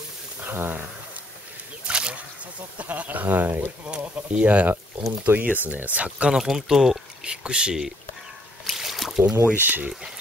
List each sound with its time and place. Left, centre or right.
0.4 s speech: right
1.9 s a sound: right
2.8 s speech: right
3.8 s speech: right
6.3 s speech: centre
8.6 s a sound: centre
9.6 s speech: right